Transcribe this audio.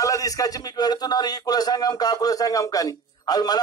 తీసుకొచ్చి మీకు పెడుతున్నారు ఈ కుల సంఘం కా కుల సంఘం. కానీ అవి మన.